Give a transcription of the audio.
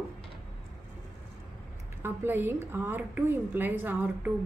Applying R2 implies R2.